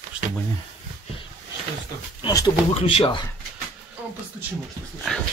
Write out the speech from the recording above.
Чтобы не... Что? Ну, чтобы выключал. Он постучи, может, услышит.